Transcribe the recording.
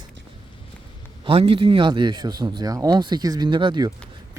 Hangi dünyada yaşıyorsunuz ya? 18 bin lira diyor.